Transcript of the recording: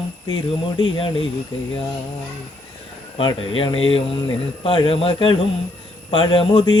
തിരുമുടിയണിയുകയായി. പടയണിയും നിൻ പഴമകളും പഴമുതി.